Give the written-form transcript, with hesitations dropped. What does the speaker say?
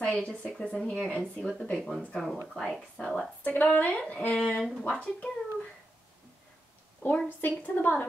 Excited to stick this in here and see what the big one's gonna look like. So let's stick it on in and watch it go. Or sink to the bottom.